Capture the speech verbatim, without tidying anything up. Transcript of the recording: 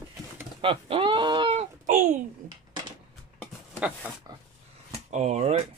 Oh! All right.